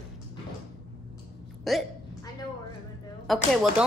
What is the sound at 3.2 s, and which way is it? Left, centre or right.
Speech, centre.